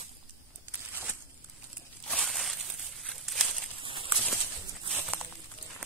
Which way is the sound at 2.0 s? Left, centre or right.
Centre.